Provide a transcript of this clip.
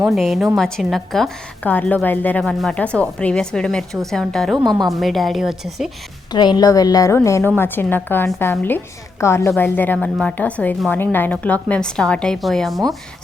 నేను మా చిన్నక్క కార్లో బయలుదేరామన్నమాట. So previous video మీరు చూసే ఉంటారు. మా మమ్మీ డాడీ వచ్చేసి ట్రైన్లో వెళ్ళారు. నేను మా చిన్నక్క అండ్ ఫ్యామిలీ కార్లో బయలుదేరామన్నమాట. సో ఇది మార్నింగ్ 9 o'clock మేము స్టార్ట్ అయిపోయాము.